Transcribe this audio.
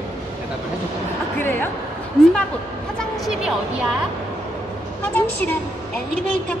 대답을 해줄 거예요. 아, 그래요? 스마봇, 화장실이 어디야? 화장실은 엘리베이터.